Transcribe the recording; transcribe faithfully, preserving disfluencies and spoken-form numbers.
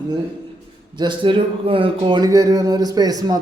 ഇത് ജസ്റ്റ് ഒരു കോണി കയറി വരുന്ന ഒരു സ്പേസ് മാത്രം.